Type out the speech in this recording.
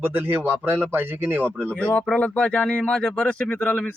बद्दल हे वापरायला पाहिजे की नाही वापरायला पाहिजे? हे वापरायलाच पाहिजे आणि माझ्या बरेचसे मित्राला मी.